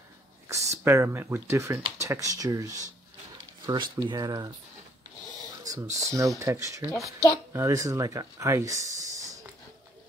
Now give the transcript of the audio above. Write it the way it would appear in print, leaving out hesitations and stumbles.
Experiment with different textures. First we had some snow texture. Now this is like an ice.